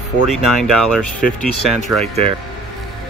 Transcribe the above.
$49.50 right there.